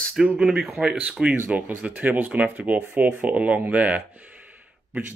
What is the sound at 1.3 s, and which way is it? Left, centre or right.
Speech, right.